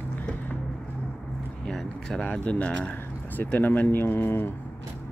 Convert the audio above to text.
Yan, sarado na. Tapos ito naman yung